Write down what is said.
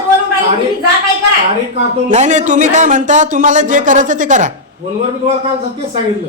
बोलून राहिले, तुम्ही जा, काय करा. तारीख काढतो. नाही नाही, तुम्ही काय म्हणता, तुम्हाला जे करायचं ते करा. फोनवर मी तुम्हाला काल सत्यच सांगितलं.